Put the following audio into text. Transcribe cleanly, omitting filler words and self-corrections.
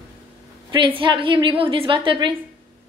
Prince, help him remove this butter, Prince.